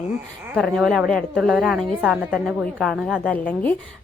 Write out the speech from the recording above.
പറഞ്ഞ പോലെ അവിടെ അടുത്തുള്ളവരാണെങ്കിൽ സാറിനെ തന്നെ പോയി കാണുക. അതല്ലെങ്കിൽ